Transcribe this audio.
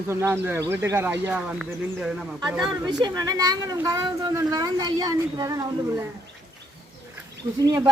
சொன்னா அந்த வீட்டுக்கார ஐயா வந்து நின்று நம்ம அதான் ஒரு விஷயம் என்னன்னா, நாங்களும் கதவு திறந்து வரோம், அந்த ஐயா அன்னைக்கு வரேன் உள்ளுக்குள்ள குசினியை.